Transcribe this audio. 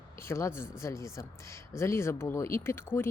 Хелат заліза. Залізо було і під корінь.